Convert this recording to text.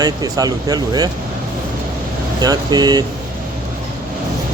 અહીંથી ચાલુ થયેલું છે, ત્યાંથી.